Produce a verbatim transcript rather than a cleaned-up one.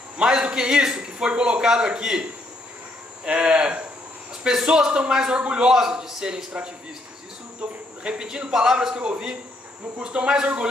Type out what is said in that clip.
Mais do que isso que foi colocado aqui, é, as pessoas estão mais orgulhosas de serem extrativistas. Isso estou repetindo palavras que eu ouvi no curso, estão mais orgulhosas.